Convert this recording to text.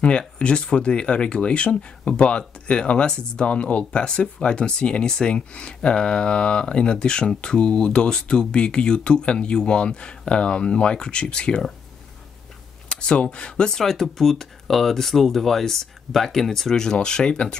Yeah, just for the regulation, but unless it's done all passive, I don't see anything in addition to those two big U2 and U1 microchips here. So let's try to put this little device back in its original shape and